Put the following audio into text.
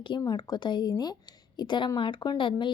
ಮಾಡ್ಕೋತಾ ಇದ್ದೀನಿ. ಈ ಥರ ಮಾಡ್ಕೊಂಡಾದ್ಮೇಲೆ.